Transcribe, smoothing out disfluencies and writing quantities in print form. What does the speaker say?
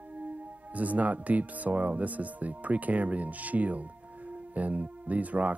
This is not deep soil, this is the Precambrian shield, and these rocks